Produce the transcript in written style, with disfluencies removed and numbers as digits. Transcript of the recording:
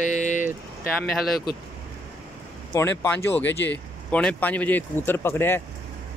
تے ٹائم میرے خیال کوئی 4:45 ہو گئے جے۔ 4:45 وجے کبوتر پکڑیا۔